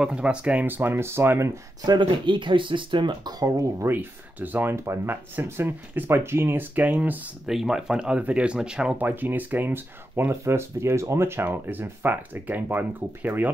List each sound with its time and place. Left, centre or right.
0.0 s speech: centre; by 1.6 s right
1.9 s speech: right
3.3 s speech: right
3.8 s speech: right
7.4 s speech: centre
8.9 s speech: right